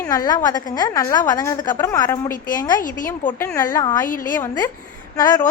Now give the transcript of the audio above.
நல்லா வதக்குங்க. நல்லா வதங்கினதுக்கப்புறம் அரை மூடி தேங்காய் இதையும் போட்டு நல்லா ஆயிலே வந்து நல்லா ரோஸ்ட்.